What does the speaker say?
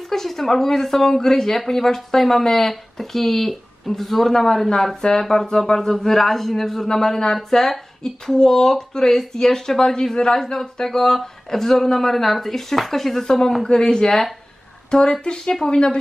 Wszystko się w tym albumie ze sobą gryzie, ponieważ tutaj mamy taki wzór na marynarce, bardzo, bardzo wyraźny wzór na marynarce i tło, które jest jeszcze bardziej wyraźne od tego wzoru na marynarce i wszystko się ze sobą gryzie. Teoretycznie powinno być.